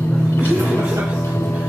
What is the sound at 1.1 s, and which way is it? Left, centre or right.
Music, left.